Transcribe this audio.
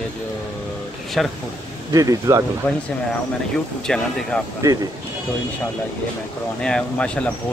जो शरकपुर। जी जी, जज़ाकल्लाह। वहीं से मैं आया हूँ, मैंने यूट्यूब चैनल देखा आपका। जी जी। तो इंशाअल्लाह ये मैं करवाने आया हूँ, माशाअल्लाह बहुत।